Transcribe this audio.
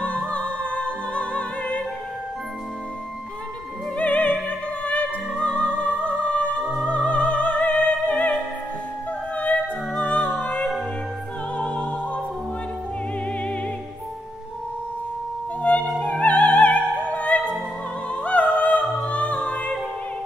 And bring glad tidings of good things. And bring glad tidings.